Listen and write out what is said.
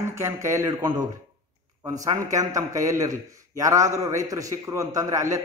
Can ಕೈಯಲ್ಲಿ ಹಿಡ್ಕೊಂಡು ಹೋಗ್ರಿ. ಒಂದು ಸಣ್ಣ ಕ್ಯಾನ್ ತಮ್ಮ ಕೈಯಲ್ಲಿರಲಿ. ಯಾರಾದರೂ ರೈತರು ಸಿಕ್ಕರು ಅಂತಂದರೆ ಅಲ್ಲೇ.